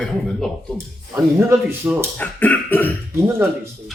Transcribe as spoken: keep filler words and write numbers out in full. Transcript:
형 맨날 없던데. 아니, 있는 날도 있어. 있는 날도 있어.